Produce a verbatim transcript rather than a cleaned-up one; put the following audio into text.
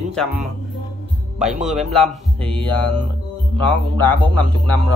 Chín trăm bảy mươi bảy mươi lăm thì nó cũng đã bốn năm chục năm rồi.